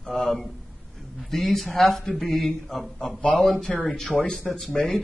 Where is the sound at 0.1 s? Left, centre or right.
Centre.